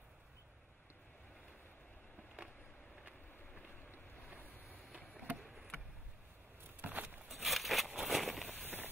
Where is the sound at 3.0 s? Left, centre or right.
Right.